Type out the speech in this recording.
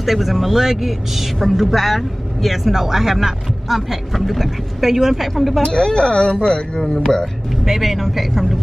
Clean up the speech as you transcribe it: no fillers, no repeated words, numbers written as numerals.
They was in my luggage from Dubai. Yes, no, I have not unpacked from Dubai. Babe, you unpacked from Dubai? Yeah, I unpacked from Dubai. Baby ain't unpacked from Dubai.